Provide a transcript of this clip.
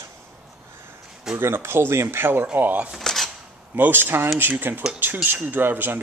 We're going to pull the impeller off. Most times you can put two screwdrivers under.